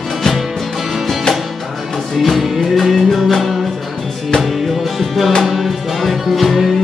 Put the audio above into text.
I can see it in your eyes, I can see your surprise, like a